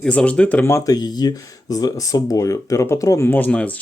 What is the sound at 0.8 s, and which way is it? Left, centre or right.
Speech, left.